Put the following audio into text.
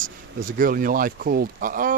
There's a girl in your life called...